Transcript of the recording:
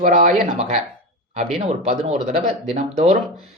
நமக அப்படின்னு ஒரு 11 தடவை தினம்தோறும்.